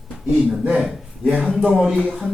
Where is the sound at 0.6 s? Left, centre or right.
Right.